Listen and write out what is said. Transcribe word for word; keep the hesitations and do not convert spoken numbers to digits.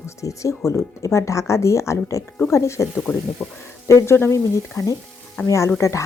দিয়েছি হলুদ। এবার ঢাকা দিয়ে আলুটা একটুখানি সেদ্ধ করে নেব। তো এর জন্য আমি মিনিট খানেক আমি আলুটা।